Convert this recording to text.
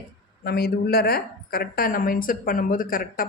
நம்ம இது உள்ளார கரெக்டாக நம்ம இன்சர்ட் பண்ணும்போது கரெக்டாக.